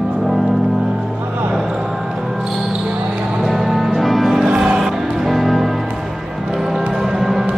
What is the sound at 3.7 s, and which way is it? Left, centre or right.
Music, centre.